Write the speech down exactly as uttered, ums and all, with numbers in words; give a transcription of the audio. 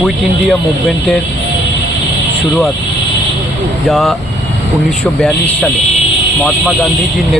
Quit India মুভমেন্টের শুরুয়াত, যা উনিশশো বিয়াল্লিশ সালে মহাত্মা গান্ধীজির।